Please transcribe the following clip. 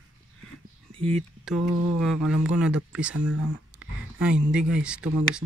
Dito, ang alam ko nadaplisan lang. Ay, hindi guys, tumagos.